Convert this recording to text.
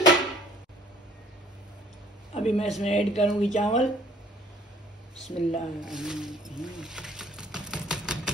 अभी मैं इसमें ऐड करूँगी चावल। बिस्मिल्लाहिर्रहमानिर्रहीम।